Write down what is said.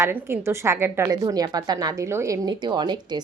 কিন্তু শাকের ডালে ধনিয়া পাতা না দিলেও এমনিতেও অনেক টেস্ট।